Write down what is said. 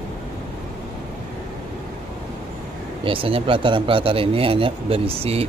Biasanya pelataran-pelataran ini hanya berisi